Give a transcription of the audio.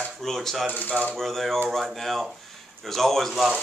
Real excited about where they are right now. There's always a lot of